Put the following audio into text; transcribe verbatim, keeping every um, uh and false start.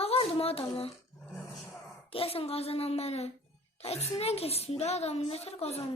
Ağaldım adama. Deyəsən qazanan mənəm. Ta içindən keçdim də adamın, nətər qazandım.